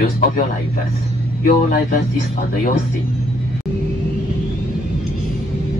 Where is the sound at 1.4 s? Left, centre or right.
Left.